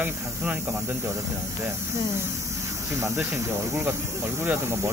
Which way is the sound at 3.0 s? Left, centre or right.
Right.